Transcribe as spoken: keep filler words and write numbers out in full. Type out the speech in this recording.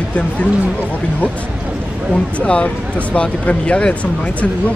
Mit dem Film Robin Hood. Und äh, das war die Premiere jetzt um neunzehn Uhr.